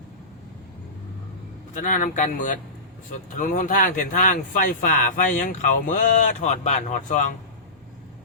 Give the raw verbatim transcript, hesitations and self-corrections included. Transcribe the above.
พัฒนานำกันเหมือดส่วนถนนหนทางเส้นทางไฟฟ้าไฟหยังเขาเมื่อถอดบ้านหอดซอง